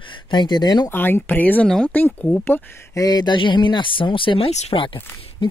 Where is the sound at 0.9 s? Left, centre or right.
Left.